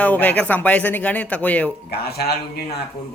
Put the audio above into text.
ఒక ఎకర సంపాదిస్తాను కానీ తక్కువ చేయవు. గాసాలుండి నా కొడుకు.